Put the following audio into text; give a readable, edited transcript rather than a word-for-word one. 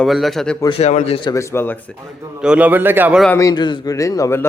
নবেলটার সাথে পরিচয় আমার জিনিসটা বেশ ভালো লাগছে। তো নবেলটাকে আবারও আমি ইন্ট্রোডিউস করে দিই। নবেলটা।